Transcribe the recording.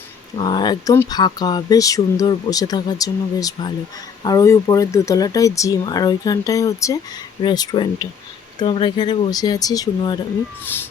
আর একদম ফাঁকা, বেশ সুন্দর, বসে থাকার জন্য বেশ ভালো। আর ওই উপরের দোতলাটায় জিম, আর ওইখানটায় হচ্ছে রেস্টুরেন্টটা। তো আমরা এখানে বসে আছি, শুনু আর আমি।